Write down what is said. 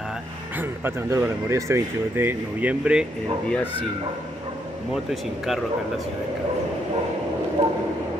Patrón de la Memoria este 22 de noviembre, el día sin moto y sin carro acá en la ciudad de Cali.